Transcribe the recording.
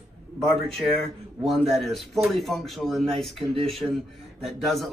Barber chair, one that is fully functional in nice condition, that doesn't